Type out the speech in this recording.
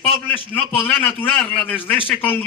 Pobles no podran aturar-la des d'ese.